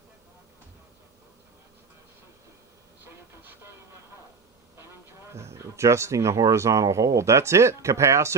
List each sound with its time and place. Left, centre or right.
5.3 s speech: right